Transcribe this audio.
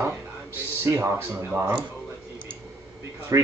Seahawks on the bottom. 3